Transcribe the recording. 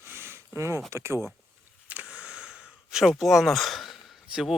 Ну, таке о. Ще в планах цього.